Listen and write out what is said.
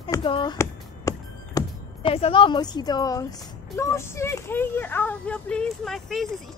Let's go. There's a lot of mosquitoes. No shit, can you get out of here please? My face is